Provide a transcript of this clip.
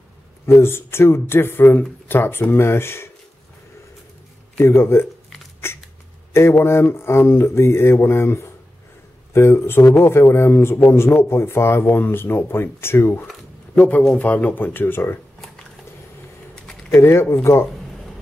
There's two different types of mesh. You've got the A1M and the A1M. So they're both A1Ms, one's 0.5, one's 0.2. 0.15, 0.2, sorry. In here we've got